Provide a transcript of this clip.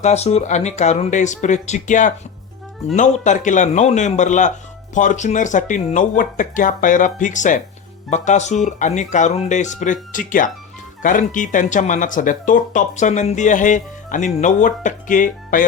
बकासूर आणि कारुंडे एक्सप्रेस चिक्या 9 तारखेला, 9 नोव्हेंबरला फॉर्च्युनरसाठी 90% हा पायरा फिक्स आहे, बकासूर आणि कारुंडे एक्सप्रेस चिक्या. कारण की त्यांच्या मनात सध्या तो टॉपचा नंदी आहे आणि 90% पायरा.